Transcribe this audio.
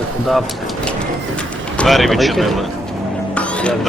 Куда? Двері відчинили. Я.